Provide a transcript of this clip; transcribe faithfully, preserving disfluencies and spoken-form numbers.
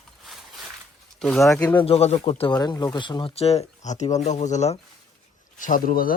তো যারা কিনবেন যোগাযোগ করতে পারেন। লোকেশন হচ্ছে হাতীবান্ধা উপজেলা, সাদরু বাজার।